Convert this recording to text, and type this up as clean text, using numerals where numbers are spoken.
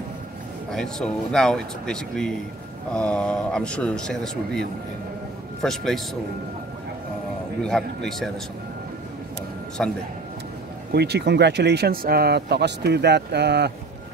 Right? So now it's basically, I'm sure Ceres will be in first place, so we'll have to play Ceres on Sunday. Koichi, congratulations. Talk us through that.